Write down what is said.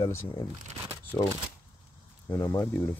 Jealousy and envy. So, and I might be able to